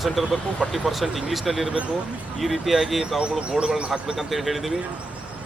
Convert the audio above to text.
ಇರಬೇಕು, 40% ಇಂಗ್ಲೀಷ್ನಲ್ಲಿ ಇರಬೇಕು. ಈ ರೀತಿಯಾಗಿ ತಾವುಗಳು ಬೋರ್ಡ್ಗಳನ್ನು ಹಾಕಬೇಕಂತೇಳಿ ಹೇಳಿದ್ದೀವಿ.